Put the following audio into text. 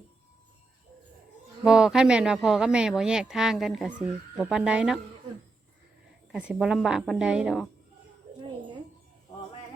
บ่คันแม่นว่าพ่อกับแม่บ่แยกทางกันก็สิบ่ปานใดเนาะ ก็สิบ่ลำบากปานใดดอก ไม่นะ